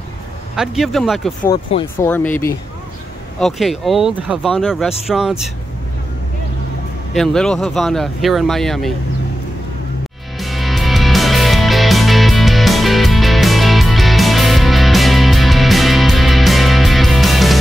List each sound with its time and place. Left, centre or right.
0.6 s speech: centre
1.5 s speech: centre
7.2 s speech: centre
10.4 s music: centre